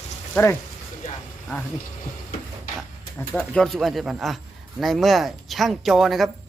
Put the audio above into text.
ก็เลย นี่ จอห์นสุอันเตปัน ในเมื่อช่างจอนะครับ